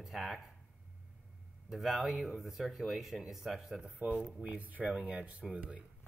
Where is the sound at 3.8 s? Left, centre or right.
Right.